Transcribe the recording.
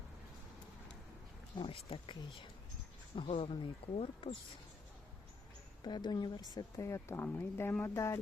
Ось такий головний корпус педуніверситету, а ми йдемо далі.